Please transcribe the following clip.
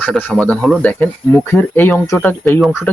সমস্যাটা সমাধান হলো। দেখেন মুখের এই অংশটা।